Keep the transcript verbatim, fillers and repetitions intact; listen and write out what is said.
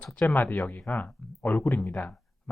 첫째 마디 여기가 얼굴입니다.